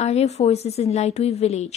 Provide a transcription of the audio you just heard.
RA forces in Laitui village.